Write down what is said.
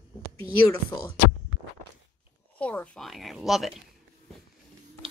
Beautiful. Horrifying. I love it.